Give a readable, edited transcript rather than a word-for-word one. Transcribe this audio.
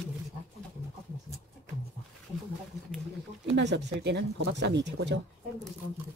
입맛 없을 때는 호박쌈이 최고죠.